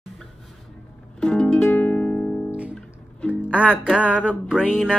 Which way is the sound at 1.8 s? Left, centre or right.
Left.